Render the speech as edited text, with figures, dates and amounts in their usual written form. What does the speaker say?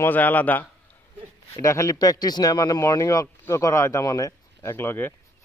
মজা আলাদা। এটা খালি প্র্যাকটিস না, মানে মর্নিং ওয়াক করা হয় তার মানে একলগে।